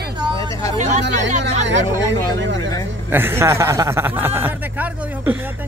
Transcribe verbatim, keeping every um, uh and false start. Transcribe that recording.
Puedes dejar uno, no, él no la va a dejar porque dijo que no iba a hacer así. Va a hacer de cargo, dijo, cuando ya tenga.